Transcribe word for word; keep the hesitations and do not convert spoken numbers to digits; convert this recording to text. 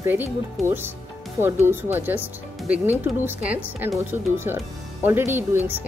Very good course for those who are just beginning to do scans and also those who are already doing scans.